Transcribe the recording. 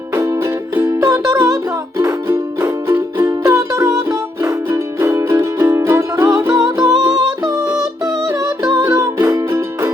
Та-та-ра-та. Та-та-ра-та. Та-та-ра-та-та-та-та-та-та.